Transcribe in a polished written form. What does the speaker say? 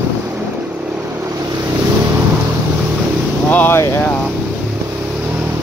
Oh yeah.